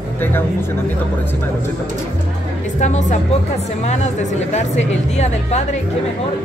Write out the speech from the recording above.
Tenga un funcionamiento por encima del 80%. Estamos a pocas semanas de celebrarse el Día del Padre, qué mejor.